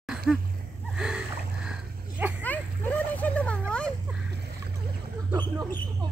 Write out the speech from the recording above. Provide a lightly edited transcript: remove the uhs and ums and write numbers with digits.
Ay, marunong siya lumangoy.